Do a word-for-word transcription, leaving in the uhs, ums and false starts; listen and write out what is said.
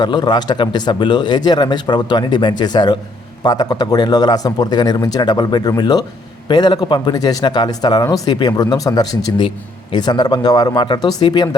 రాష్ట్ర కమిటీ సభ్యులు ఏజే రమేష్ ప్రభుత్వాన్ని డిమాండ్ చేశారు. పాత కొత్తగూడెంలో గల అసంపూర్తిగా నిర్మించిన డబుల్ బెడ్రూమ్ ఇల్లు, పేదలకు పంపిణీ చేసిన ఖాళీ స్థలాలను సిపిఎం బృందం సందర్శించింది. ఈ సందర్భంగా వారు మాట్లాడుతూ సిపిఎం.